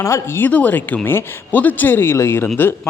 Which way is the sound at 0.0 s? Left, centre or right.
Left.